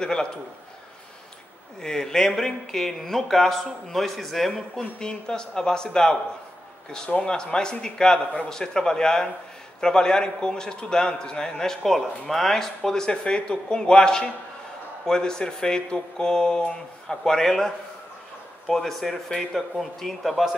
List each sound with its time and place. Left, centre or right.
0.0 s a man's voice: centre
1.8 s speech: centre
4.9 s a man's voice: centre